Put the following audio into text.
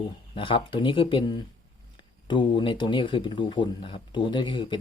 นะครับ ตัวนี้ก็เป็น รูในตรงนี้ก็คือเป็นรูพุนนะครับรูนี้ก็คือเป็น